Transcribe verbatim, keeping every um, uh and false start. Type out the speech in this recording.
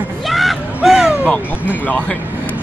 บอกงบหนึ่งร้อย